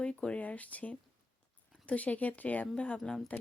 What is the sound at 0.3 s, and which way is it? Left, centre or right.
Speech, left.